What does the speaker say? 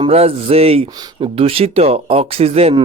আমরা যেই দূষিত অক্সিজেন।